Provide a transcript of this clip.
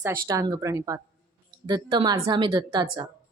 साष्टांग प्रणिपात. दत्त माझा मी दत्ताचा.